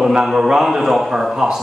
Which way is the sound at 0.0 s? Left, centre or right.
Centre.